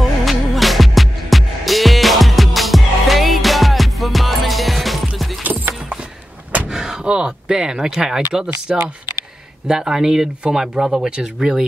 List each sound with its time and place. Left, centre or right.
0.0 s music: centre
5.4 s clip-clop: right
6.7 s door: centre
7.1 s speech: centre